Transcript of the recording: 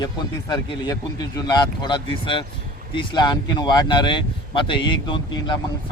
29 तारखेला, 29 जूनला आज थोडा दिसत, 30ला आणखीन वाढणार आहे. मात्र 1, 2, 3ला मग.